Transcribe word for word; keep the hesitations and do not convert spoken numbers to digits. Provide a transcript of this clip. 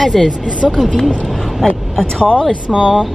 Sizes, it's so confused. Like a tall is small.